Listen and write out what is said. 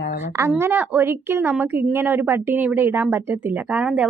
അങ്ങനെ ഒരിക്കലും നമുക്ക് ഇങ്ങനെ ഒരു പട്ടീനെ ഇവിടെ ഇടാൻ പറ്റത്തില്ല. കാരണം.